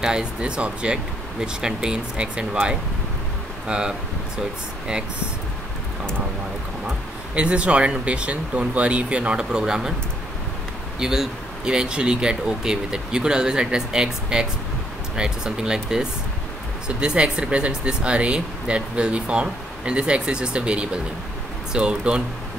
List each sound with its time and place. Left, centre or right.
0.0 s speech: centre
3.6 s speech: centre
7.3 s speech: centre
11.0 s speech: centre